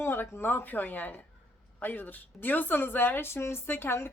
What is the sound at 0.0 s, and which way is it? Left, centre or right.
Speech, left.